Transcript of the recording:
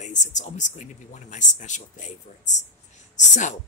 It's always going to be one of my special favorites. So,